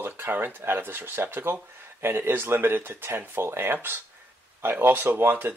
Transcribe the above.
The current out of this receptacle, and it is limited to 10 full amps. I also wanted